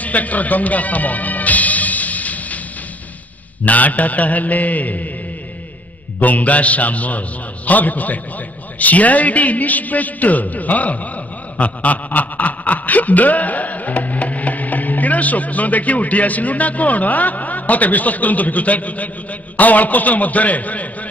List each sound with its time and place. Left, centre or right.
0.0 s music: left
3.6 s a man's voice: left
6.1 s a man's voice: left